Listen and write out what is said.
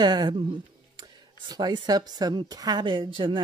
Slice up some cabbage and